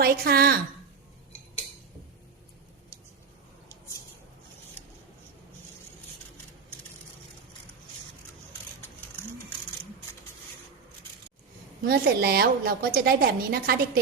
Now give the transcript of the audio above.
ไว้ค่ะ เมื่อเสร็จแล้วเราก็จะได้แบบนี้นะคะเ